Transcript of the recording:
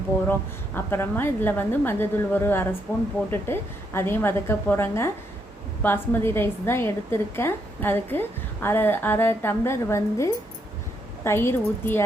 போகிறோம். அப்புறமா இதில் வந்து மஞ்சள் ஒரு அரை ஸ்பூன் போட்டுட்டு அதையும் வதக்க போகிறோங்க. பாஸ்மதி ரைஸ் தான் எடுத்திருக்கேன். அதுக்கு அரை டம்ளர் வந்து தயிர் ஊற்றி.